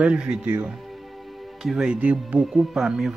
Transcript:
Belle vidéo qui va aider beaucoup parmi vous.